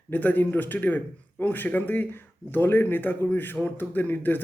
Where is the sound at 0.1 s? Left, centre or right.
Left.